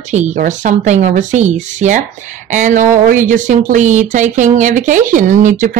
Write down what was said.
Or something overseas, yeah, and or you're just simply taking a vacation and need to